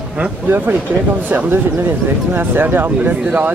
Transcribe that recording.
Du er flinkere, kan se om du finner vindrykten. Jeg ser de andre drar.